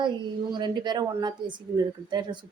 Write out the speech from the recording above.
இவங்க ரெண்டு பேரும் ஒன்றா பேசிக்கின்னு இருக்கிறத.